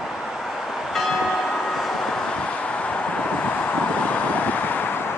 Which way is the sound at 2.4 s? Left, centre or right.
Left.